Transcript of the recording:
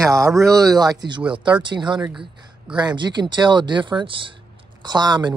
I really like these wheels, 1,300 grams. You can tell a difference climbing.